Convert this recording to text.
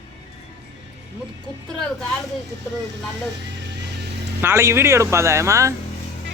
குத்துறது, காலுக்கு குத்துறதுக்கு நல்லது. நாளைக்கு வீடியோ எடுப்பாதா ஏமா?